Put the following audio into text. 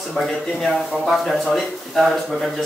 Sebagai tim yang kompak dan solid, kita harus bekerja.